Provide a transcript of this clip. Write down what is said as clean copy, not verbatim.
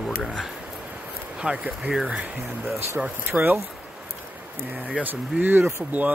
We're gonna hike up here and start the trail. And I got some beautiful